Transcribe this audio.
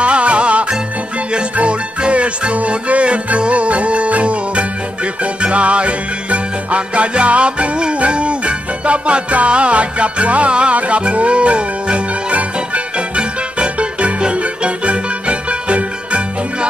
Χίλιες βόλτες στο λεπτό και έχω πλάι αγκαλιά μου τα ματάκια που αγαπώ.